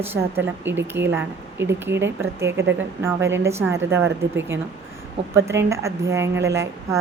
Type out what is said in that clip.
പശ്ചാത്തലം ഇടുക്കിയിലാണ്. ഇടുക്കിയുടെ പ്രത്യേകതകൾ നോവലിന്റെ ചാരുത വർദ്ധിപ്പിക്കുന്നു. 32 അധ്യായങ്ങളിലായി.